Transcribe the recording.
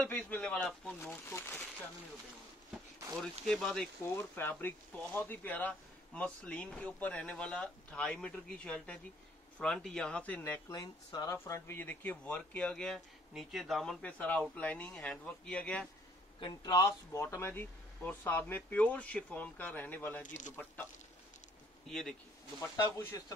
Piece मिलने वाला आपको 995 रुपए में। और इसके बाद एक और फैब्रिक बहुत ही प्यारा मसलिन के ऊपर रहने वाला 2.5 मीटर की शर्ट है जी। फ्रंट यहाँ से नेकलाइन सारा फ्रंट पे ये देखिए वर्क किया गया है, नीचे दामन पे सारा आउटलाइनिंग हैंडवर्क किया गया है, कंट्रास्ट बॉटम है जी, और साथ में प्योर शिफॉन का रहने वाला है जी दुपट्टा। ये देखिए दुपट्टा कुछ इस।